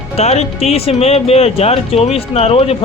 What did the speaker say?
તારીખ 30 મે 2024ના રોજ.